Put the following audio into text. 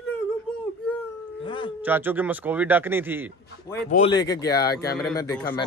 चाचू की Muscovy duck नहीं थी, वो लेके गया, कैमरे में देखा मैंने।